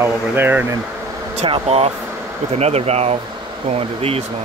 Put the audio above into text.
Over there, and then tap off with another valve going to these ones.